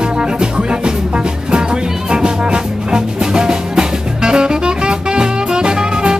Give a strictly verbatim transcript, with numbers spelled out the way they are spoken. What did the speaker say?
Queen, Queen.